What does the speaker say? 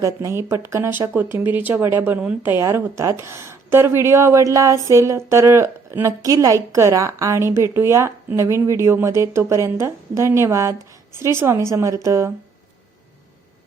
नाही, पटकन अशा कोथिंबिरीच्या वड्या बनवून तयार होतात. तर व्हिडिओ आवडला असेल तर नक्की लाईक करा आणि भेटूया नवीन व्हिडिओमध्ये. तोपर्यंत धन्यवाद. श्री स्वामी समर्थ.